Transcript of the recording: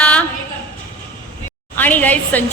आणि गाईज.